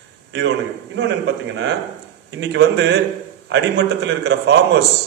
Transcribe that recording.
இது ஒண்ணுங்க. இன்னொன்னு பார்த்தீங்கன்னா, இன்னைக்கு வந்து அடிமட்டத்தில் இருக்கிற ஃபார்மர்ஸ்.